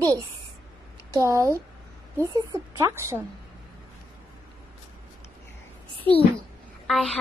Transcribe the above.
This, okay? This is subtraction. See, I